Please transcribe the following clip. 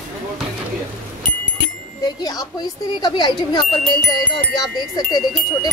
देखिए आपको इस तरह का भी आइटम यहाँ पर मिल जाएगा। और ये आप देख सकते हैं, देखिए छोटे।